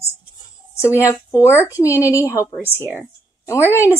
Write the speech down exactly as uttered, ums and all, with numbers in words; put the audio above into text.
So we have four community helpers here, and we're going to